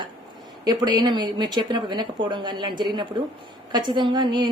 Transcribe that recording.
ఎప్పుడైనా మీరు చెప్పినప్పుడు వినకపోవడం కానీ ఇలాంటి జరిగినప్పుడు ఖచ్చితంగా నేను.